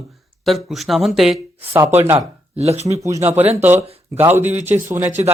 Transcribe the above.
तर कृष्णा म्हणते, सापडणार. लक्ष्मीपूजनापर्यंत गावदेवीचे सोन्याचे.